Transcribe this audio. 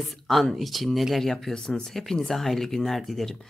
An için neler yapıyorsunuz? Hepinize hayırlı günler dilerim.